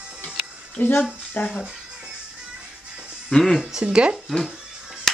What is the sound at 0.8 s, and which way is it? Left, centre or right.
Speech, left.